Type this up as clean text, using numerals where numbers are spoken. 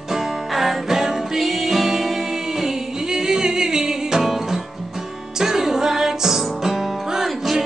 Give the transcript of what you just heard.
I'd rather be. Two hearts, one dream.